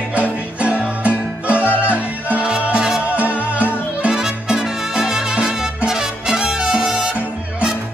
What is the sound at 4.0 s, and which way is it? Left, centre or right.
Music, centre.